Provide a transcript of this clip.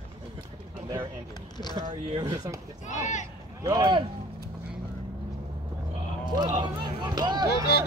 I'm there and here. Where are you? Get some. Going. Go, go,